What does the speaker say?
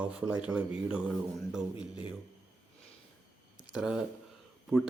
പവർഫുള്ളായിട്ടുള്ള വീടുകൾ ഉണ്ടോ ഇല്ലയോ, ഇത്ര.